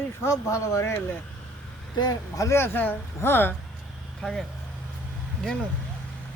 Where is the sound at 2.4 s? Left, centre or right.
Left.